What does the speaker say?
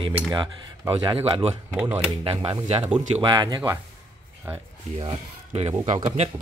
Thì mình báo giá cho các bạn luôn. Mẫu nồi này mình đang bán mức giá là 4,3 triệu nhé các bạn. Đấy, thì đây là mẫu cao cấp nhất của.